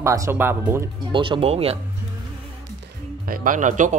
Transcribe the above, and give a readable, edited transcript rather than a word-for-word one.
363 và 4 464 nha. Đấy, bác nào chốt.